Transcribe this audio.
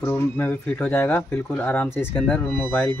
में भी फिट हो जाएगा बिल्कुल आराम से इसके अंदर। और मोबाइल।